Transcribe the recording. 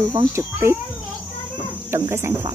Tư vấn trực tiếp từng cái sản phẩm.